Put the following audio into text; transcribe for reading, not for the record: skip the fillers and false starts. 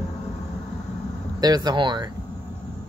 There's the horn.